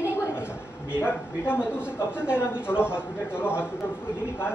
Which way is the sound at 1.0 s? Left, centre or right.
Left.